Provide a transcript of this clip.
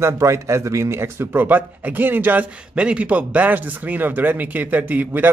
Not bright as the Realme X2 Pro. But again, Ejaz, many people bash the screen of the Redmi K30 without